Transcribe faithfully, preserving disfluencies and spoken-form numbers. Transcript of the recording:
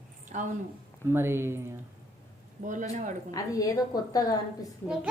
అవును. మరి బోర్లోనే పడుకుంటాం. అది ఏదో కొత్తగా అనిపిస్తుంది.